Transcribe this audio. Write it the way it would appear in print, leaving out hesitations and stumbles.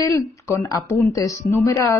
Con apuntes numerados.